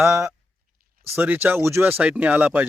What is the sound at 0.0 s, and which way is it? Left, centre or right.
Speech, right.